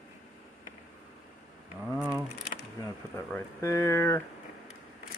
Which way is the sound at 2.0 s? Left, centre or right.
Centre.